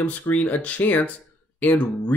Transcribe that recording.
Screen a chance and